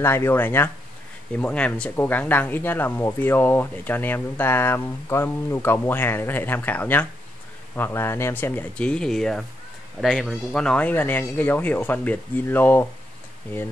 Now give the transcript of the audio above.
Like video này nhá. Thì mỗi ngày mình sẽ cố gắng đăng ít nhất là một video để cho anh em chúng ta có nhu cầu mua hàng để có thể tham khảo nhá. Hoặc là anh em xem giải trí thì ở đây thì mình cũng có nói với anh em những cái dấu hiệu phân biệt zin lô. Thì.